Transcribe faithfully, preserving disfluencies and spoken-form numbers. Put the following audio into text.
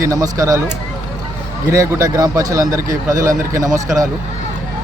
నమస్కారాలు. గిరియాగుట్ట గ్రామ పంచాయతీలందరికీ, ప్రజలందరికీ నమస్కారాలు.